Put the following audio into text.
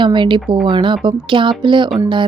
വേണ്ടി പോവാണ്. അപ്പം ക്യാപ്പിൽ ഉണ്ടായിരുന്ന.